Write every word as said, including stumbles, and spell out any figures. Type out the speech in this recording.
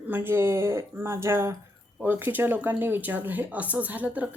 म्हणजे माझ्या ओळखीच्या लोकांनी विचारलं, हे असं झालं तर.